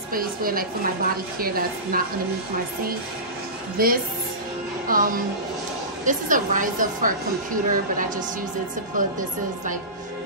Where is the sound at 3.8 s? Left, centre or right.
Right.